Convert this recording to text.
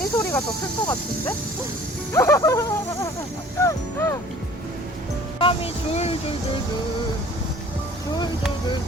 이 소리가 더 클 것 같은데? 사람이 줄줄줄줄 줄줄줄.